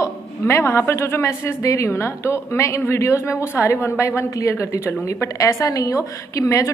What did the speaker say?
मैं वहाँ पर जो जो मैसेज दे रही हूँ ना, तो मैं इन वीडियोस में वो सारे one by one clear करती चलूँगी। बट ऐसा नहीं हो कि मैं जो